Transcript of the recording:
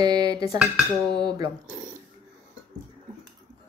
Des haricots blancs.